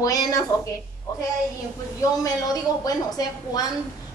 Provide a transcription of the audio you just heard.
Buenas o que, o sea, y pues yo me lo digo, bueno, o sea, cuando.